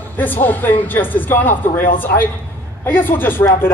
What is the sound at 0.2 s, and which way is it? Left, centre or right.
A man's voice, left.